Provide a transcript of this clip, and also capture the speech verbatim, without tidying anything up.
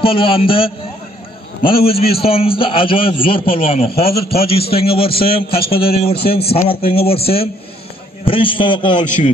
Polvonni mana O'zbekistonimizda ajoyib zo'r polvoni. Hozir Tojikistonga borsa ham, Qashqadaryoga borsa ham, Samarqandga borsa ham birinchi tovoqqa olishi.